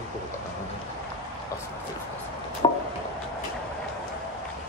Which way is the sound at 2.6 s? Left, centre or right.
Centre.